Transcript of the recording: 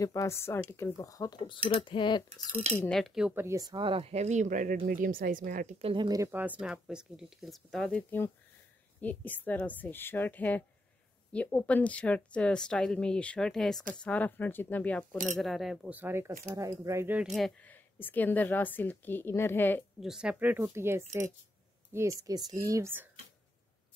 मेरे पास आर्टिकल बहुत खूबसूरत है, सूती नेट के ऊपर ये सारा heavy embroidered medium size में आर्टिकल है मेरे पास। मैं आपको इसकी डिटेल्स बता देती हूँ। ये इस तरह से शर्ट है, ये open shirt style में ये शर्ट है। इसका सारा फ्रंट जितना भी आपको नज़र आ रहा है वो सारे का सारा एम्ब्रॉयडर्ड है। इसके अंदर रॉ सिल्क की इनर है जो सेपरेट होती है इससे। ये इसके स्लीव्स।